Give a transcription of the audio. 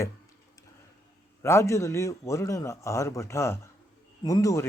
ರಾಜ್ಯದಲ್ಲಿ ವರುಣನ ಆರ್ಭಟ ಮುಂದುವರಿ.